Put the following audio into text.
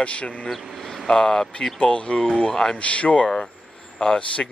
People who I'm sure